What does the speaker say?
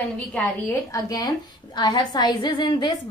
When we carry it, again I have sizes in this.